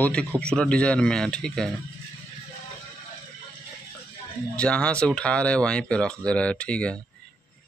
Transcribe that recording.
बहुत ही खूबसूरत डिजाइन में है, ठीक है। जहाँ से उठा रहे वहीं पे रख दे रहे हैं, ठीक है।